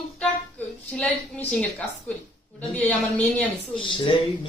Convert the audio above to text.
টুকটাক সেলাই মেশিন এর কাজ করি, ওটা দিয়ে আমার মেয়ে নিয়ে আমি চলি। সেলাই।